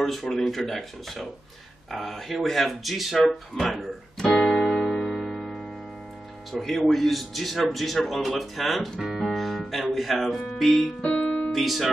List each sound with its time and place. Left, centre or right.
0.0 s speech: centre
3.2 s speech: centre
4.2 s music: centre
6.5 s speech: centre
11.0 s keyboard: centre
11.5 s speech: centre